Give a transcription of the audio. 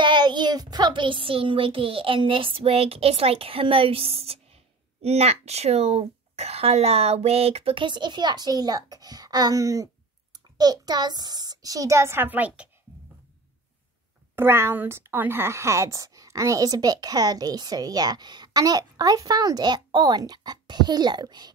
So you've probably seen Wiggie in this wig. It's like her most natural colour wig, because if you actually look, she does have like brown on her head and it is a bit curly, so yeah. And I found it on a pillow.